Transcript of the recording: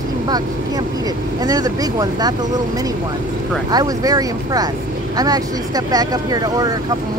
Bucks, you can't beat it. And they're the big ones, not the little mini ones. Correct. I was very impressed. I'm actually stepped back up here to order a couple more.